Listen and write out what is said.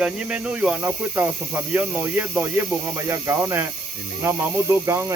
Aqnyir maernmr yawqghaq nav khoertav-awq Sanqpaq Miqyaer-awr, nawq yaerdawq yaerbof ngamaf yagaq-awr nae, ngamaf mawrdo ga-anr ngae.